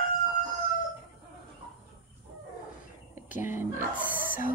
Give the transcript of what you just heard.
Again, it's so